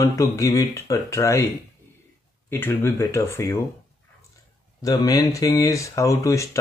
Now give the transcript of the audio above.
Want to give it a try, it will be better for you. The main thing is how to start.